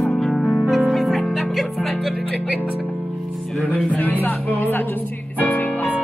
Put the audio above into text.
My friend, I'm gonna do it. So is that just two? Is that two glasses?